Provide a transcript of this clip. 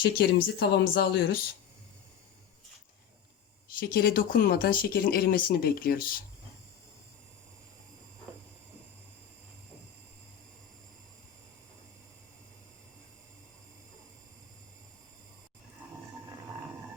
Şekerimizi tavamıza alıyoruz. Şekere dokunmadan şekerin erimesini bekliyoruz.